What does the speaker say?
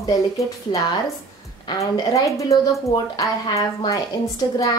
Delicate flowers. And right below the quote I have my Instagram.